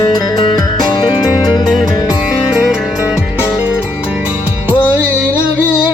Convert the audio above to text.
Böyle bir